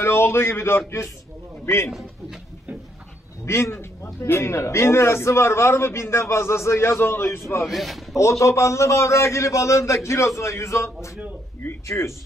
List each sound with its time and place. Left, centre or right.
0.0 s a man's voice: left
3.4 s a man's voice: left
7.2 s a man's voice: left
7.6 s speech: centre
8.2 s a man's voice: left
11.9 s speech: left